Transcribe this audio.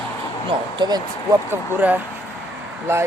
No, to więc łapka w górę, like.